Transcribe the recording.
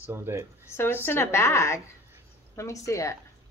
Still in date. So it's in a bag. Let me see it.